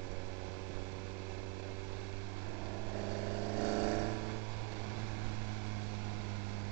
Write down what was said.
(no speech)